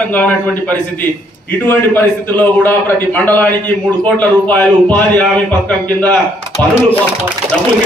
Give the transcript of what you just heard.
కానటువంటి పరిస్థితి. ఇటువంటి పరిస్థితుల్లో కూడా ప్రతి మండలానికి 3 కోట్ల రూపాయలు ఉపాధి హామీ పథకం కింద పనులు డబ్బులు.